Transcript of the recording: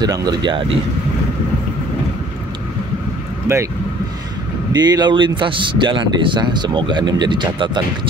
Sedang terjadi. Baik, di lalu lintas jalan desa, semoga ini menjadi catatan kecil.